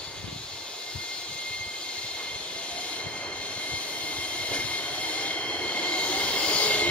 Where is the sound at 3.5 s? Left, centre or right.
Left.